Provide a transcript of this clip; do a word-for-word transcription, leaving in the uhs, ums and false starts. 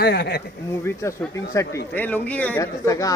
मूवीच्या शूटिंगसाठी यात सगळा.